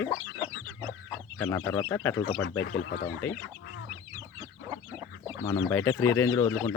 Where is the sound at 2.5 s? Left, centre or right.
Left.